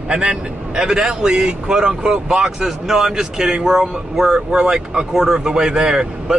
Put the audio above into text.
And then evidently, quote unquote, Vox says, no, I'm just kidding. We're like a quarter of the way there. But